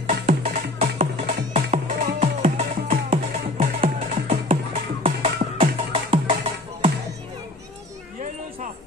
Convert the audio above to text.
(no speech)